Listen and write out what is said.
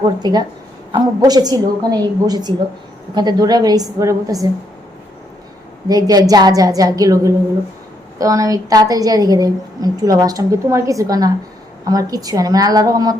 থেকে আম্মু বসেছিল, ওখানে বসেছিল, ওখান থেকে দৌড়ে বেরিয়েছে, পরে বলতেছে দেখ দেখ যা যা যা, গেলো গেলো গেলো। তখন আমি তাড়াতাড়ি যাই দেখে দেখ মানে চুলা বাসটাম তোমার কিছু কেনা, আমার কিচ্ছু হয় না, মানে আল্লাহ রহমত।